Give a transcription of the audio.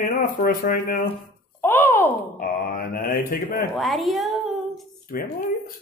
Paying off for us right now. Oh! And I take it back. Latios. Do we have Latios?